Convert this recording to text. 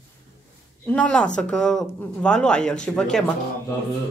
Nu, lasă că va lua el și vă chemă. Dar.